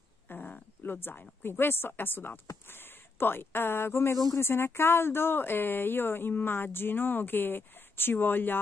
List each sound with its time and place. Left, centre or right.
0.3 s a sound: left
0.9 s speech: left
4.1 s speech: left
4.4 s speech: left